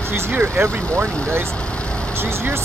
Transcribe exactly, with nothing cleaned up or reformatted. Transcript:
She's here every morning, guys. She's here.